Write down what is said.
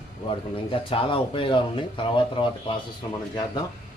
వాడుకున్నాం. ఇంకా చాలా ఉపయోగాలు ఉన్నాయి. తర్వాత తర్వాత క్లాసెస్లో మనం చేద్దాం.